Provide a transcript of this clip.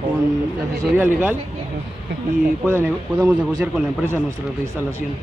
Con la asesoría legal y podamos negociar con la empresa nuestra reinstalación.